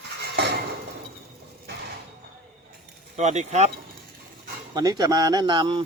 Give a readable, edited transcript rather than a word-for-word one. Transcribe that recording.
สวัสดีครับ วันนี้จะมาแนะนำ